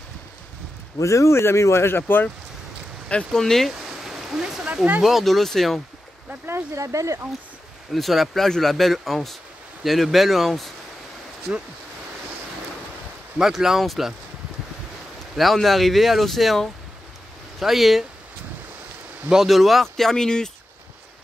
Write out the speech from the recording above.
Vous avez vu les amis, le voyage à poil? Est-ce qu'on est On est sur la plage, au bord de l'océan? La plage de la Belle Anse. On est sur la plage de la Belle Anse. Il y a une belle anse. Mat la anse là. Là on est arrivé à l'océan. Ça y est. Bord de Loire, terminus.